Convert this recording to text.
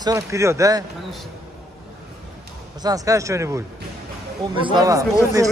Все равно вперед, да? Конечно. Руслан, скажешь что-нибудь? Умные слова. Умные.